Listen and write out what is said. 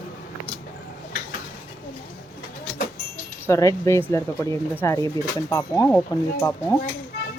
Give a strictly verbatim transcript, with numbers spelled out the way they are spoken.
So red பேஸில் இருக்கக்கூடிய இந்த சாரீ எப்படி இருக்குன்னு பார்ப்போம். ஓப்பன் வியூ பார்ப்போம்.